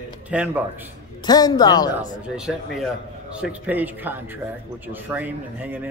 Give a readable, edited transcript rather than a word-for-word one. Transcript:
$10. $10. $10. They sent me a 6-page contract, which is framed and hanging in.